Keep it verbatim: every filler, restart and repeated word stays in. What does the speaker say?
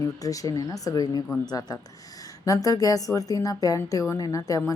Nutrition आहे ना सगळे निघून जातात. नंतर गॅसवरती ना पॅन ठेवून आहे ना त्यामध्ये.